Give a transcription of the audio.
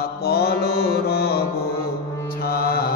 কলরব।